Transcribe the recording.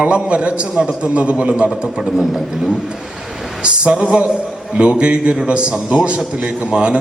കളം വരച്ച് നടത്തുന്നത് പോലെ നടത്തപ്പെടുന്നുണ്ടെങ്കിലും സർവ ലോകൈകരുടെ സന്തോഷത്തിലേക്കും.